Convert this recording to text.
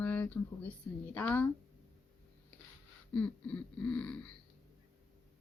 좀 보겠습니다.